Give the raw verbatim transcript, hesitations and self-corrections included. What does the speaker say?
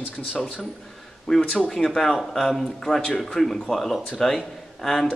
Consultant. We were talking about um, graduate recruitment quite a lot today, and